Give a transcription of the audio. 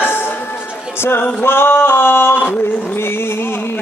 To walk with me.